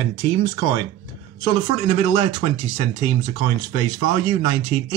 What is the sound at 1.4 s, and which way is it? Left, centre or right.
Speech, centre.